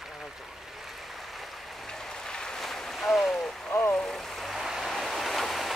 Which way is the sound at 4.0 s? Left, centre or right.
Centre.